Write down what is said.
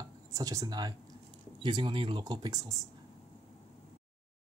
such as an eye, using only the local pixels.